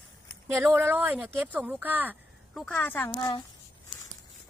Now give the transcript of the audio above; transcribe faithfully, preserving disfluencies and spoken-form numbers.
เนี่ยโลละร้อยเนี่ยเก็บส่งลูกค้า ลูกค้าสั่งมา